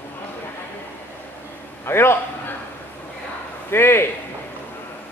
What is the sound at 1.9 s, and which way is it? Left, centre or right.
Speech, left.